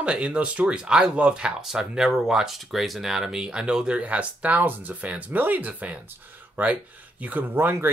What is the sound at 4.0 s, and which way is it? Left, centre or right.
Speech, right.